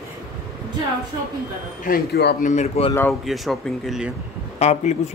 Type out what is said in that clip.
जाओ शॉपिंग करो। Thank you, आपने मेरे को अलाउ किया शॉपिंग के लिए। आपके लिए कुछ।